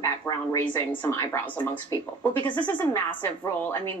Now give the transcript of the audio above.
Background raising some eyebrows amongst people? Well, because this is a massive role. I mean,